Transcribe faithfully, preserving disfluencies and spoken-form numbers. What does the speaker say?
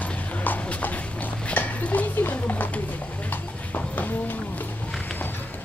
Только не сильно громко прыгайте, хорошо?